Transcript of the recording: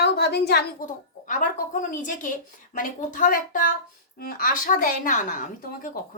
ভাবেন যে আমি কোথাও আবার কখনো নিজেকে মানে কোথাও একটা আশা দেয়, না না আমি তোমাকে কখনো।